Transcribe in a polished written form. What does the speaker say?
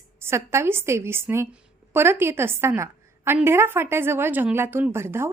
2723ने परत येत असताना अंढेरा फाट्याजवळ जंगलातून भरधाव.